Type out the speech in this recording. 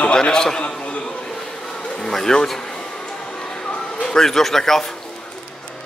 Denisa. Ima i ovdje. Koji si došli na kafu?